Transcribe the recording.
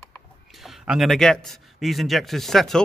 I'm going to get these injectors set up.